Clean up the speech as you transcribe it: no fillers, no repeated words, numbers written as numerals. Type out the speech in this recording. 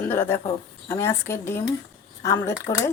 বন্ধুরা দেখো, আমি আজকে ডিম আমলেট করে।